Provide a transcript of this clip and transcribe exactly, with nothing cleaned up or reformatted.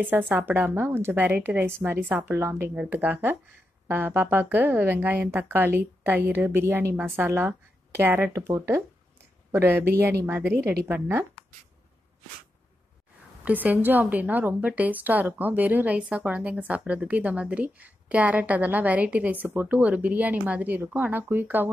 ரைஸாக சாப்பிடாம கொஞ்சம் variety rice மாதிரி சாப்பிட்லாம் அப்படிங்கிறதுக்காக பாப்பாவுக்கு வெங்காயம், தக்காளி, தயிர், பிரியாணி மசாலா, கேரட்டு போட்டு ஒரு பிரியாணி மாதிரி ரெடி பண்ணேன். இப்படி செஞ்சோம் அப்படின்னா ரொம்ப டேஸ்ட்டாக இருக்கும். வெறும் ரைஸாக குழந்தைங்க சாப்பிட்றதுக்கு இதை மாதிரி கேரட் அதெல்லாம் வெரைட்டி ரைஸ் போட்டு ஒரு பிரியாணி மாதிரி இருக்கும். ஆனால் குயிக்காகவும்.